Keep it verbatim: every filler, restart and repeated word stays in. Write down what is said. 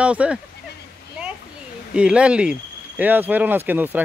Usted? Leslie. Y Leslie. Ellas fueron las que nos trajeron.